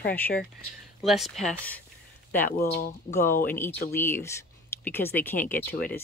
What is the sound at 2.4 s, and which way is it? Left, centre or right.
Speech, left.